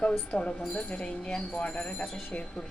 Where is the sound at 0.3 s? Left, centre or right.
Left.